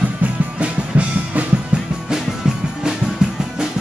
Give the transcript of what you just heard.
(no speech)